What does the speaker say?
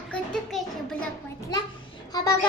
दाखवतो कसे ब्लॉक वाटला हा बघा.